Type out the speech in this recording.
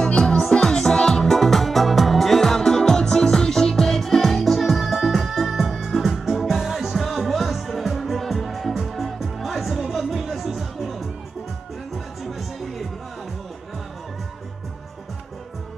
Știu să zic. Eram cu toții sus și petrecea. Gașca voastră! Hai să vă văd mâinile sus acolo! Trenulețul veseliei, bravo, bravo!